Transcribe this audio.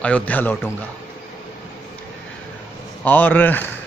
अयोध्या लौटूंगा। और